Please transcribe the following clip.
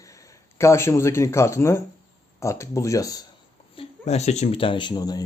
Karşımızdakinin kartını artık bulacağız. Ben seçeyim bir tane şimdi oradan.